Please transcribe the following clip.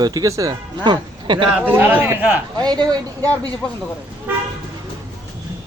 ঠিক আছে। না, এটা আর বেশি পছন্দ করে।